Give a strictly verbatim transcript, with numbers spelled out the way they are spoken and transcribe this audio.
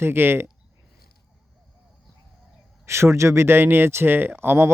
থেকে সূর্য বিদায় নিয়েছে। অমাবস্যা।